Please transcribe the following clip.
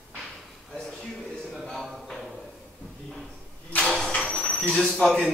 Ice Cube isn't about the thug life. He just fucking.